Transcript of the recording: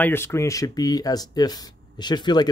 Now your screen should be as if, it should feel like